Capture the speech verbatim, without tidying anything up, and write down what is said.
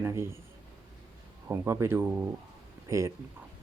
นะพี่ ผมก็ไปดูเพจ